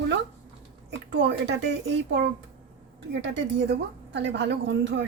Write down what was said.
একটু এটাতে দিয়ে দেবো, তাহলে ভালো গন্ধ।